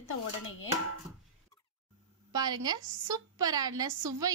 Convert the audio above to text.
உடனேயே பாருங்க, சூப்பரான சுவை.